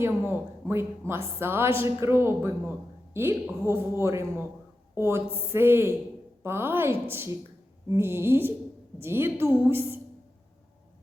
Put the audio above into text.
Ми масажик робимо і говоримо: оцей пальчик мій дідусь.